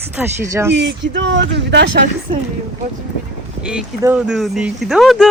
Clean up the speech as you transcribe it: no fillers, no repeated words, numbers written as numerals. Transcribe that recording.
Taşıyacağız. İyi ki doğdun. Bir daha şarkı söylüyor. Bacım benim. İyi ki doğdun, iyi ki doğdun.